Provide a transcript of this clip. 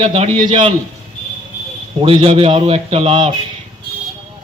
দাঁড়িয়ে যান, পড়ে যাবে আরো একটা লাশ।